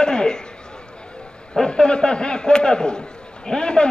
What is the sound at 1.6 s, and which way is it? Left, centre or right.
A man's voice, left.